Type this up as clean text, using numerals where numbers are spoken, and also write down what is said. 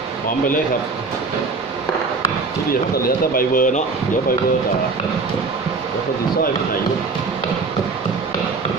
หอมไปเลยครับ ทีนี้เขาก็เหลือแต่ใบเวอร์เนาะ เดี๋ยวใบเวอร์ก็ เดี๋ยวเพิ่นสิซอยมาให้อยู่